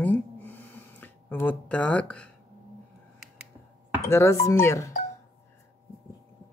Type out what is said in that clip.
Вот так. Размер.